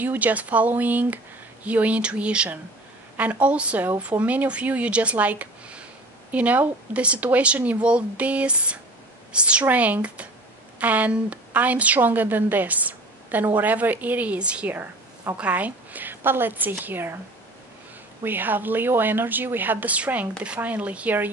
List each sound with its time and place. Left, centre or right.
0.0 s a woman's voice: right
18.2 s a woman's voice: right